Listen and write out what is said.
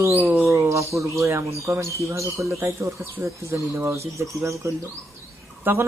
তো অপূর্ব এমন কমেন্ট কিভাবে করলো, তাই তো ওর কাছ থেকে একটু জেনে নেওয়া উচিত যে কিভাবে করলো। তখন।